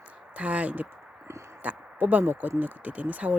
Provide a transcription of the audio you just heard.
다 이제 딱 뽑아 먹거든요. 그때 되면 4월.